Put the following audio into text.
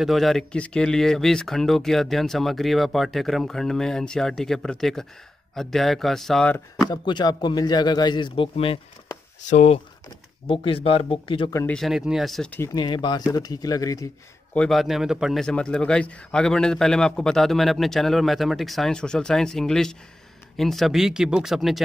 2021 के लिए सभी इस खंडों की अध्ययन सामग्री व पाठ्यक्रम खंड में NCERT के प्रत्येक अध्याय का सार सब कुछ आपको मिल जाएगा गाइस इस बुक में। सो बुक इस बार बुक की जो कंडीशन इतनी ऐसे ठीक नहीं है, बाहर से तो ठीक ही लग रही थी, कोई बात नहीं, हमें तो पढ़ने से मतलब है। गाइस आगे बढ़ने से पहले मैं आपको बता दूं, मैंने अपने चैनल पर mathematics, science, social science, English इन सभी की बुक्स अपने